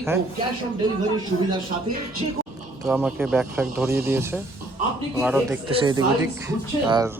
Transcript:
হ্যাঁ, cash on ডেলিভারির সুবিধার সাথে যে তো আমাকে ব্যাগ ফ্যাগ ধরিয়ে দিয়েছে, আরও দেখতেছে এদিক ওদিক। আর।